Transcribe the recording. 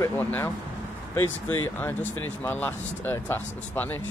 Quick one now. Basically, I just finished my last class of Spanish.